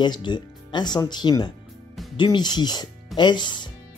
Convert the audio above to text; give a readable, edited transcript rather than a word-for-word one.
De 1 centime 2006 S.